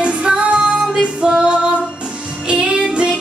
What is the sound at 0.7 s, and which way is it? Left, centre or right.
Music, centre.